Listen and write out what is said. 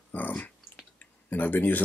And I've been using